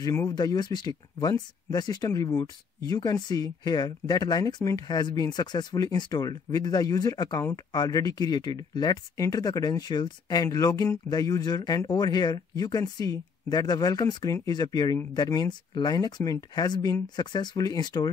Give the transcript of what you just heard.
Remove the USB stick. Once the system reboots, you can see here that Linux Mint has been successfully installed with the user account already created. Let's enter the credentials and log in the user, and over here you can see that the welcome screen is appearing. That means Linux Mint has been successfully installed.